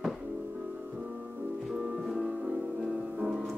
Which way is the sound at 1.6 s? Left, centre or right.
Centre.